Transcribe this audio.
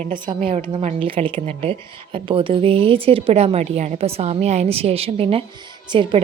സ്വാമി അവിടുന്ന് മണ്ണിൽ കളിക്കുന്നുണ്ട്. അവൻ പൊതുവേ ചെരുപ്പിടാൻ മടിയാണ്. ഇപ്പോൾ സ്വാമി ആയതിനു ശേഷം പിന്നെ ചെരുപ്പിടാൻ.